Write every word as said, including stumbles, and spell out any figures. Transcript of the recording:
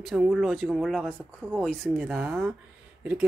엄청 울로 지금 올라가서 크고 있습니다. 이렇게.